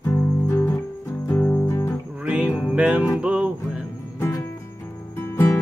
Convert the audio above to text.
Remember when.